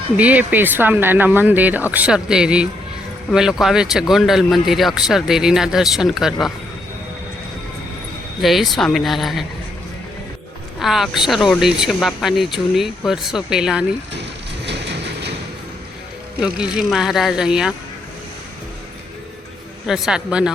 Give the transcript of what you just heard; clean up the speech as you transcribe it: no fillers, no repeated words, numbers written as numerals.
બીએપી સ્વામિનારાયણ મંદિર, અક્ષરદેરી. અમે લોકો આવે છે ગોંડલ મંદિરે અક્ષરદેરીના દર્શન કરવા. જય સ્વામિનારાયણ. આ અક્ષર ઓરડી છે બાપાની, જૂની, વર્ષો પહેલાંની. યોગીજી મહારાજ અહીંયા પ્રસાદ બનાવ.